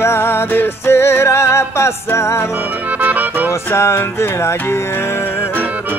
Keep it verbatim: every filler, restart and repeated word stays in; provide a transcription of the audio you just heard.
Del será pasado, cosas del ayer.